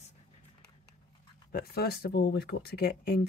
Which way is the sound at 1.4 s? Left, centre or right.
Left.